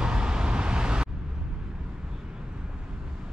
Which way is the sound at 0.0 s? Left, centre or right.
Right.